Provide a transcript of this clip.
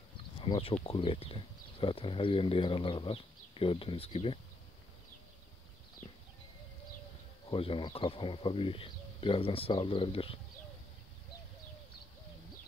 Ama çok kuvvetli. Zaten her yerinde yaralar var. Gördüğünüz gibi. Kocaman, kafa mafa büyük. Birazdan saldırabilir.